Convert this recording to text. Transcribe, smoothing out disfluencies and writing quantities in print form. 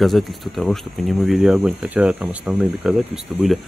Доказательства того, что по нему вели огонь. Хотя там основные доказательства были.